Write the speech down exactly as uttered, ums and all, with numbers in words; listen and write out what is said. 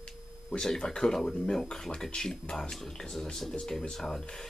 Which, if I could, I would milk like a cheap bastard, because as I said, this game is hard.